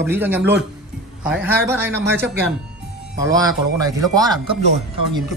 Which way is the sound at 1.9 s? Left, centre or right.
Right.